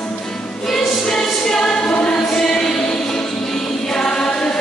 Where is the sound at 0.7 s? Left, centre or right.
Centre.